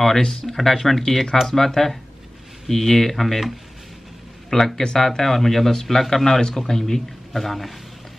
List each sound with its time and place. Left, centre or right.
0.0 s speech: centre
4.5 s speech: left; by 7.7 s centre